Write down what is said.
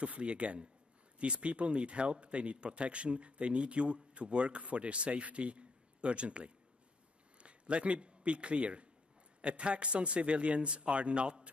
To flee again. These people need help, they need protection, they need you to work for their safety urgently. Let me be clear. Attacks on civilians are not